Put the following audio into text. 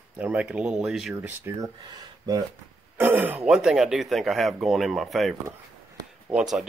That'll make it a little easier to steer. But one thing I do think I have going in my favor, once I